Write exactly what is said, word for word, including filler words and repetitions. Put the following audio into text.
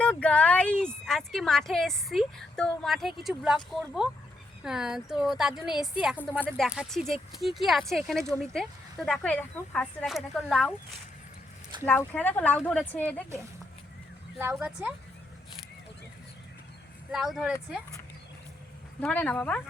Guys, আজকে মাঠে এসেছি, তো মাঠে কিছু ব্লগ করব, তো তার জন্য এসেছি। এখন তোমাদের দেখাচ্ছি যে কি কি আছে এখানে জমিতে। তো দেখো, এই দেখো, ফার্স্টে দেখো, দেখো লাউ, লাউ খেয়ে দেখো, লাউ ধরেছে, দেখবে লাউ গাছে, এই যে লাউ ধরেছে, ধরে না বাবা।